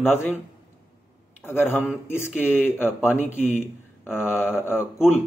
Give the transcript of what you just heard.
नाज़रीन, अगर हम इसके पानी की कुल